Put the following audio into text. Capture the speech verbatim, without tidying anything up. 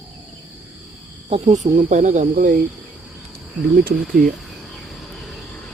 ตั้งทุ่นสูงเกินไปนะกันมันก็เลย บินไม่จมสักทีอะ